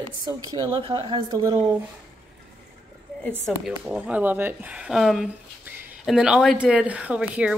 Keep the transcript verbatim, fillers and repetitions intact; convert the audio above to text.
It's so cute. I love how it has the little, it's so beautiful. I love it. Um, and then all I did over here